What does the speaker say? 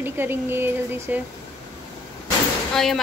Ready करेंगे जल्दी से। और ये।